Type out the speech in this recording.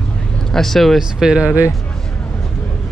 ასევე ეს Ferrari.